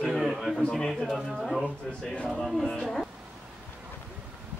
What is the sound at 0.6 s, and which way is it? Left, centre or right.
Speech, centre.